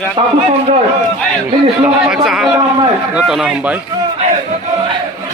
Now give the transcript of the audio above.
Takhu Sanjoy, nini slogan Khakchang ha. Joto no hambai.